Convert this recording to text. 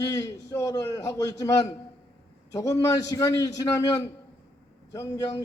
이 쇼를 하고 있지만 조금만 시간이 지나면 정경.